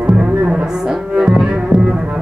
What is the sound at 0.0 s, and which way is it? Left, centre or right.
Music, right.